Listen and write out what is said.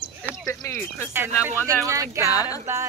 It bit me, Kristen. That one that I went like that.